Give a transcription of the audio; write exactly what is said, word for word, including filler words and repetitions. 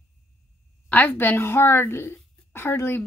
I've been hard, hardly.